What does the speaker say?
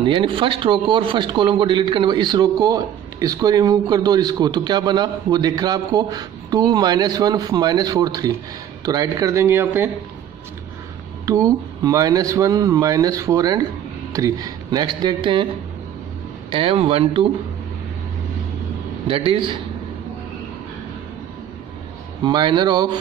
यानी first row को और फर्स्ट कॉलम को डिलीट करने के बाद इस रो को, इसको रिमूव कर दो और इसको, तो क्या बना वो दिख रहा आपको 2 -1 -4 3। तो राइट कर देंगे यहाँ पे 2 -1 -4 and 3। Next देखते हैं M12, that is minor of।